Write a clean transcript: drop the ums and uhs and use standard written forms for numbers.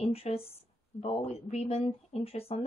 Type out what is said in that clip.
Interest bow with ribbon interest on.